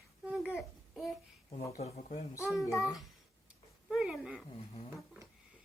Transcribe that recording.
Bunu o tarafa koyar mısın? Onu da Böyle. Böyle mi? Hı.